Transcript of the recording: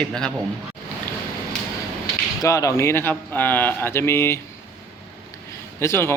นะครับผม ก็ดอกนี้นะครับอาจจะมี ในส่วนของ